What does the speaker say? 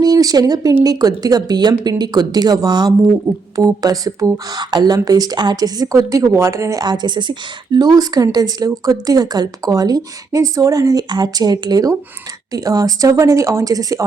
నేను శనగపిండి, కొద్దిగా బియ్యం పిండి, కొద్దిగా వాము, ఉప్పు, పసుపు, అల్లం పేస్ట్ యాడ్ చేసేసి కొద్దిగా వాటర్ అనేది యాడ్ చేసేసి లూజ్ కంటెంట్స్లో కొద్దిగా కలుపుకోవాలి. నేను సోడా అనేది యాడ్ చేయట్లేదు. స్టవ్ అనేది ఆన్ చేసేసి.